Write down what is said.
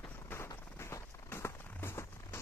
(no speech)